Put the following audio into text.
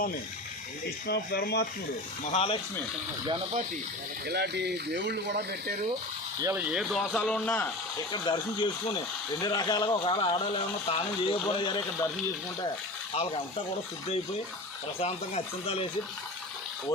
కృష్ణ పరమాత్ముడు, మహాలక్ష్మి, గణపతి ఇలాంటి దేవుళ్ళు కూడా పెట్టారు. ఇలా ఏ దోషాలు ఉన్నా ఇక్కడ దర్శనం చేసుకుని ఎన్ని రకాలుగా ఒకవేళ ఆడాలి ఏమన్నా తానం చేయకపోయినా సరే ఇక్కడ దర్శనం చేసుకుంటే వాళ్ళకి అంతా కూడా శుద్ధి అయిపోయి ప్రశాంతంగా అత్యంతాలు వేసి.